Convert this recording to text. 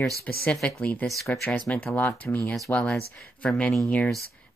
Specifically, this scripture has meant a lot to me, as well as for many years.